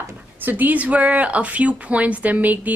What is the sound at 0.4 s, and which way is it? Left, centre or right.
Speech, right.